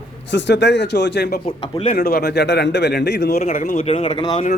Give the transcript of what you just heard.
സിസ്റ്റത്തെ ചോദിച്ചു കഴിയുമ്പോൾ പുള്ളി എന്നോട് പറഞ്ഞു, ചേട്ടാ രണ്ട് വിലയുണ്ട്, 200 കിടക്കണം 170 കിടക്കണം. അവനോട്.